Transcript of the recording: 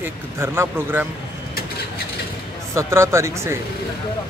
एक धरना प्रोग्राम 17 तारीख से।